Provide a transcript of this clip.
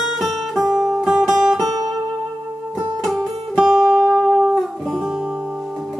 (no speech)